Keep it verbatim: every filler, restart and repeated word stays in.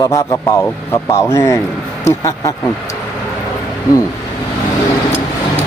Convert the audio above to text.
ภาพกระเป๋ากระเป๋าแห้ง อืม